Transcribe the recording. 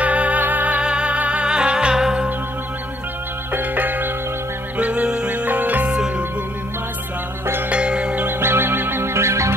Berselubung masa.